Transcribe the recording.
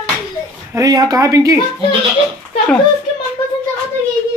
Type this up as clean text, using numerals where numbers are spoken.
अरे यहाँ कहाँ है पिंकी? सबसे उसके मनपसंद जगह तो यही।